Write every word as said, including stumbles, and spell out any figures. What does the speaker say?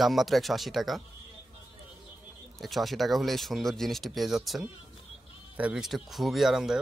দাম মাত্র একশো আশি টাকা। একশো আশি টাকা হলে এই সুন্দর জিনিসটি পেয়ে যাচ্ছেন। ফ্যাব্রিক্সটি খুবই আরামদায়ক।